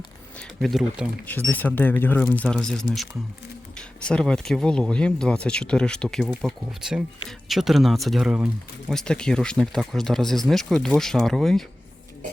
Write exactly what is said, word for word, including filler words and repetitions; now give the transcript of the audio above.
Від Рута шістдесят дев'ять гривень зараз зі знижкою. Серветки вологі двадцять чотири штуки в упаковці, чотирнадцять гривень. Ось такий рушник також зараз зі знижкою, двошаровий.